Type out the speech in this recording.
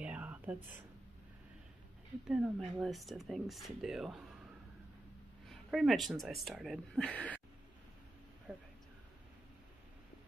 Yeah, that's been on my list of things to do pretty much since I started. Perfect.